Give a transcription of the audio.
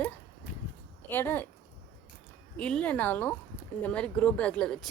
இடம் இல்லைனாலும் இந்த மாதிரி க்ரோ பேக்கில் வச்சு.